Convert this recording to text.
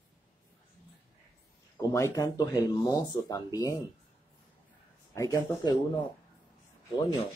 Como hay cantos hermosos también. Hay cantos que uno, coño,